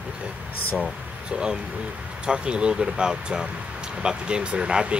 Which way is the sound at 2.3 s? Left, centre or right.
Right.